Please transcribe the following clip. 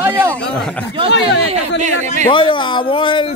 Pollo, a vos el